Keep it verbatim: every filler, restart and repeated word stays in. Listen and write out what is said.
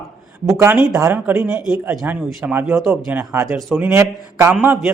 બુકાની ધારણ કરીને એક અજાણ્યો ઈસમ આવ્યો હતો, જેણે હાજર સોનીને કામમાં વ્યસ્ત.